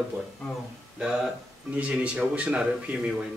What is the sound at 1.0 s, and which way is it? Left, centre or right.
Speech, centre.